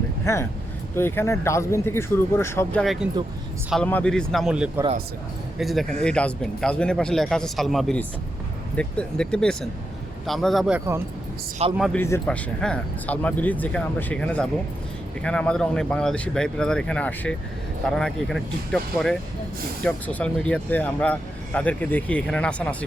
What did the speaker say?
হ্যাঁ, তো এখানে ডাস্টবিন থেকে শুরু করে সব জায়গায় কিন্তু সালমা ব্রিজ নাম উল্লেখ করা আছে। এই যে দেখেন, এই ডাস্টবিনের পাশে লেখা আছে সালমা ব্রিজ, দেখতে দেখতে পেয়েছেন? তো আমরা যাব এখন সালমা ব্রিজের পাশে। হ্যাঁ, সালমা ব্রিজ যেখানে আমরা সেখানে যাব। এখানে আমাদের অনেক বাংলাদেশি ভাই ব্রাদার এখানে আসে, তারা নাকি এখানে টিকটক করে। টিকটক সোশ্যাল মিডিয়াতে আমরা তাদেরকে দেখি এখানে নাচানাচি।